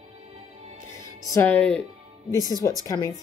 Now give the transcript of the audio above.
So this is what's coming.